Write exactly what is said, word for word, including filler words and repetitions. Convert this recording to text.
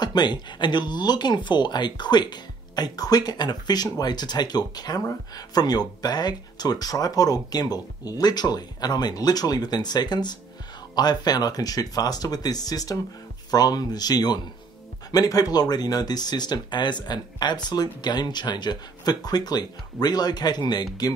Like me, and you're looking for a quick, a quick and efficient way to take your camera from your bag to a tripod or gimbal, literally, and I mean literally within seconds, I have found I can shoot faster with this system from Zhiyun. Many people already know this system as an absolute game changer for quickly relocating their gimbal.